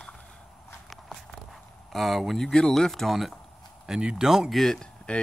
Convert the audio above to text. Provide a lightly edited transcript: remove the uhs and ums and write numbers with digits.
When you get a lift on it and you don't get a